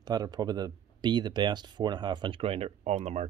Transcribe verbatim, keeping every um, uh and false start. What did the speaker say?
That'll probably be the best four and a half inch grinder on the market.